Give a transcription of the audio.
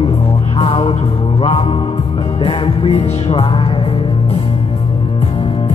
Know how to rock, but then we try.